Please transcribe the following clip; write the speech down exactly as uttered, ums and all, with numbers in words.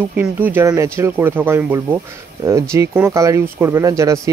কিন্তু যারা ন্যাচারাল করে থাকো, আমি বলবো যে কোনো কালার ইউজ করবে না। যারা।